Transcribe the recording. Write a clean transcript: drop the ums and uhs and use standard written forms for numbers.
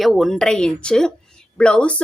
1.5 inch. Blouse.